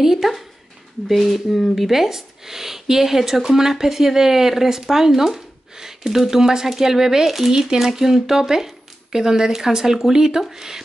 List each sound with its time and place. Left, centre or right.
0.0 s speech: centre
1.9 s speech: centre